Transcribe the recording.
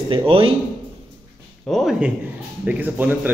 Hoy, es que se ponen.